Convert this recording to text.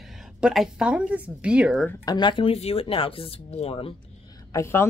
But I found this beer. I'm not going to review it now because it's warm. I found